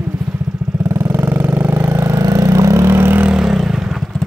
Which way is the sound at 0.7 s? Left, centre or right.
Right.